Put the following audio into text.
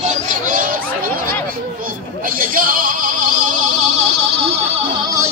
Ay, ay, ay.